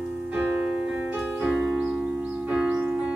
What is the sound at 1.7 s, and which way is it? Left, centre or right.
Music, centre.